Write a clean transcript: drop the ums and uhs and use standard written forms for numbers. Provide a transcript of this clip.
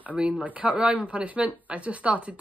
I mean, my Crime and Punishment. I just started